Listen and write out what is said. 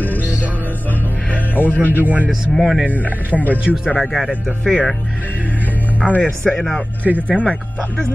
I was gonna do one this morning from a juice that I got at the fair. I'm here setting up, taking thing. I'm like, fuck, this.